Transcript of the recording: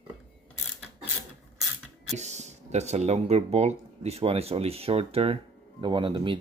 That's a longer bolt. This one is only shorter, the one on the middle.